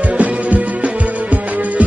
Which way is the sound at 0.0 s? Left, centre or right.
Right.